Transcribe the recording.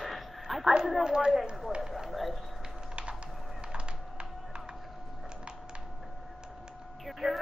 I don't know why I call it that though.